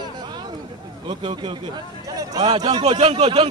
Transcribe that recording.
Oke, oke, oke. Jang go, jang go, jang.